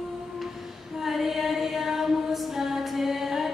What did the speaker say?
Adiamus late.